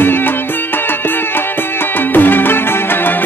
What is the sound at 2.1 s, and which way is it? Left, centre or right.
Music, left.